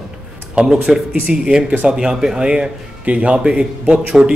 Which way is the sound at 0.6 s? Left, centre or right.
Right.